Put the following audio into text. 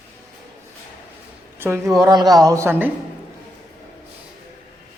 So ఇది ఓవరాల్గా house అండి.